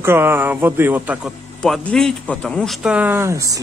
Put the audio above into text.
Воды вот так вот подлить, потому что